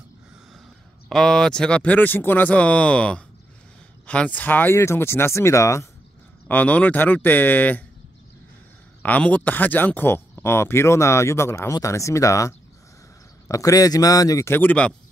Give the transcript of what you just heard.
제가 배를 심고 나서 한 4일 정도 지났습니다. 논을 다룰 때 아무것도 하지 않고 비료나 유박을 아무것도 안 했습니다. 그래야지만 여기 개구리밥.